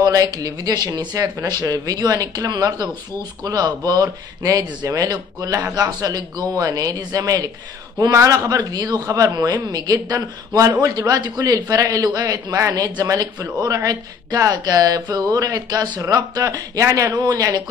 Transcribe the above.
Like للفيديو عشان يساعد في نشر الفيديو. هنتكلم النهارده بخصوص كل اخبار نادي الزمالك وكل حاجة حصلت جوه نادي الزمالك، ومعانا خبر جديد وخبر مهم جدا، وهنقول دلوقتي كل الفرق اللي وقعت مع نادي الزمالك في قرعه كأس الرابطة. يعني هنقول يعني.